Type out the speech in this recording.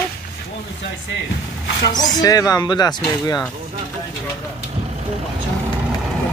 Себам будаст мегӯянд.